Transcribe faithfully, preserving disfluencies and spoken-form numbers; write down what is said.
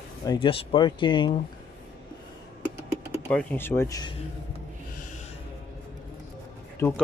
I guess parking, parking switch, two.